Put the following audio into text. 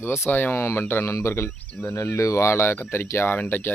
விவசாயம் பண்ணுற நண்பர்கள் இந்த நெல், வாழை, கத்தரிக்காய், வெண்டைக்காய்.